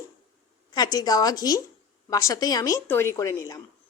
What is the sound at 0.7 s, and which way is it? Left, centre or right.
A woman's voice, centre.